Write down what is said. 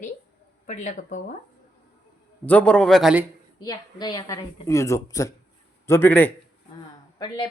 पडलं का पौवा? झोप बरोबर बाय खाली. या गया करा इथं. ये झोप, चल झोप इकडे. हा, पडलंय.